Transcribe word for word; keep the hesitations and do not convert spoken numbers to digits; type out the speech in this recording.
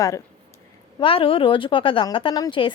వారు రోజుకొక దొంగతనం చేసి.